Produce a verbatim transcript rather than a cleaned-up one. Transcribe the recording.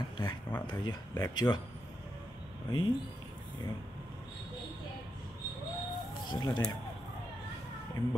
Này các bạn thấy chưa, đẹp chưa? Đấy, rất là đẹp. Em.